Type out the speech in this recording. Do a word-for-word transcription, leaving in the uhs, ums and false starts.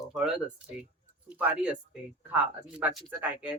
हळद असते, सुपारी असते, खा आणि बाकीचं काय काय.